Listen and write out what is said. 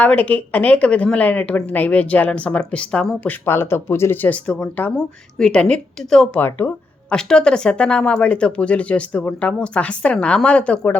ఆవిడకి అనేక విధములైనటువంటి నైవేద్యాలను సమర్పిస్తాము, పుష్పాలతో పూజలు చేస్తూ ఉంటాము. వీటన్నిటితో పాటు అష్టోత్తర శతనామావళితో పూజలు చేస్తూ ఉంటాము, సహస్రనామాలతో కూడా.